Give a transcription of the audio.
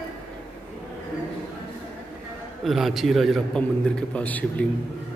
रांची रजरप्पा मंदिर के पास शिवलिंग।